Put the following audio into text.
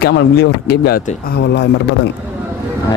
Kamal weli hor qeyb qaadatay? Ah, wallaahi mar badan.